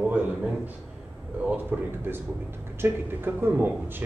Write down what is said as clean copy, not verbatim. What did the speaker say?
Ovaj element otpornik bez gubitaka. Čekajte, kako je moguće?